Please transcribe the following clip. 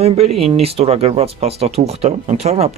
Նոյեմբերի 9-ի ստորագրված փաստաթուղթը ընդհանրապես։